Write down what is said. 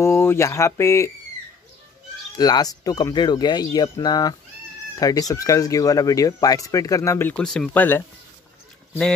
तो यहाँ पे लास्ट तो कंप्लीट हो गया है। ये अपना 30 सब्सक्राइबर्स गिव वाला वीडियो है। पार्टिसिपेट करना बिल्कुल सिंपल है। अपने।